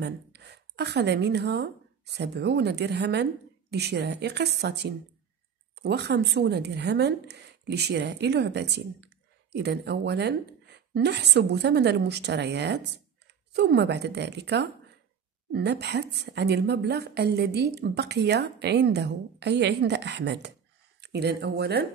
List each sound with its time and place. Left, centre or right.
0.0 s a woman's voice: right